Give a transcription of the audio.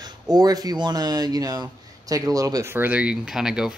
Or if you want to, you know, take it a little bit further, you can kind of go